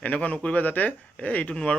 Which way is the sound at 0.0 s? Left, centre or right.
Left.